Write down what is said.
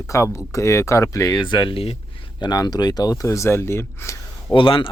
CarPlay özelliği, yani Android Auto özelliği olan.